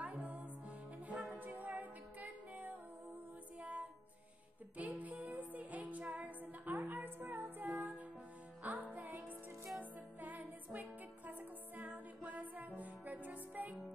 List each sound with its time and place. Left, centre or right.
0.0 s music: right
4.7 s music: right